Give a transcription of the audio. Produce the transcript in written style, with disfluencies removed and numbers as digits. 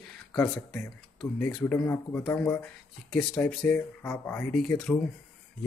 कर सकते हैं। तो नेक्स्ट वीडियो में आपको बताऊंगा कि किस टाइप से आप आईडी के थ्रू।